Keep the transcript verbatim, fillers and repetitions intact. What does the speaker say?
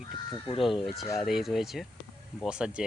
একটি পুকুরও রয়েছে। আর এই রয়েছে বসার জায়গা।